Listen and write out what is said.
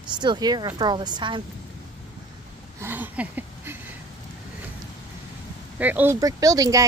Still here after all this time. Very old brick building, guys.